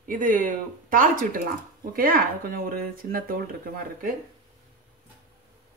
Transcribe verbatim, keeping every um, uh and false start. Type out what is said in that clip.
இது தாளிச்சு விட்டுடலாம். ஓகேயா? அது கொஞ்சம் ஒரு சின்ன தோல் இருக்க மாதிரி இருக்குது.